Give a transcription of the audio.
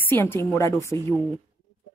Same thing mi woulda do fi yuh.